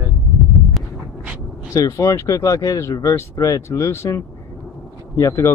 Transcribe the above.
So your 4-inch QuikLok head is reverse thread. To loosen, you have to go